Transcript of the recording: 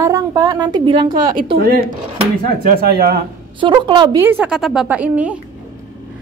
Larang, Pak, nanti bilang ke itu. Saya sini saja saya. Suruh ke lobi, kata Bapak ini.